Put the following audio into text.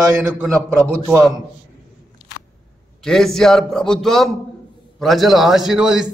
ఎన్నుకున్న ప్రభుత్వం కేసీఆర్ ప్రభుత్వం. ప్రజలు ఆశీర్వదిస్తారు.